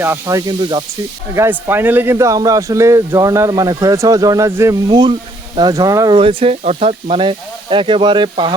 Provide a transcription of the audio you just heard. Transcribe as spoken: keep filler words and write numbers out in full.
আশায় কিন্তু যাচ্ছি। গাইজ, ফাইনালি কিন্তু আমরা আসলে ঝর্ণার মানে খৈয়াছড়া ঝর্ণার যে মূল ঝর্ণা রয়েছে, অর্থাৎ মানে একেবারে পাহাড়।